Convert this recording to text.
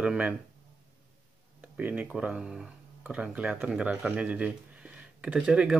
Tapi ini kurang kelihatan gerakannya, jadi kita cari.